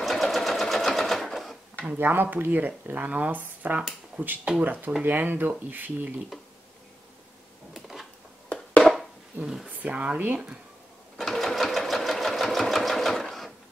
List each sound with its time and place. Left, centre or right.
0.0 s sewing machine: centre
1.9 s speech: right
7.7 s a sound: centre
8.5 s a sound: centre
9.4 s speech: centre
9.7 s speech: right
11.1 s sewing machine: centre